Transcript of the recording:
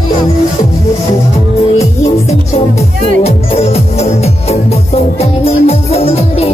Một cuộc đời hy sinh cho một cuộc tình, một vòng tay, một giấc mơ.